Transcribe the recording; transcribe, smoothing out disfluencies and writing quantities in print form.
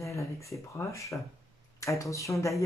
Avec ses proches. Attention d'ailleurs.